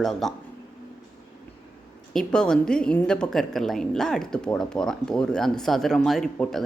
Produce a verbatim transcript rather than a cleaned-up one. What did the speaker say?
அவ்வளோதான். இப்போ வந்து இந்த பக்கம் இருக்கிற லைனில் அடுத்து போட போகிறோம். இப்போ ஒரு அந்த சதுரம் மாதிரி போட்டதை.